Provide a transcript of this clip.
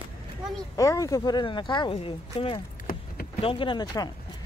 Mommy. Or we could put it in the car with you. Come here. Don't get in the trunk.